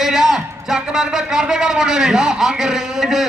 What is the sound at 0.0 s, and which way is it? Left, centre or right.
A man's voice, centre.